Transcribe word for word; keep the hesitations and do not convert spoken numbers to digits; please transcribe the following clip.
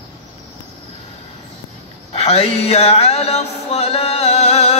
حي على الصلاة.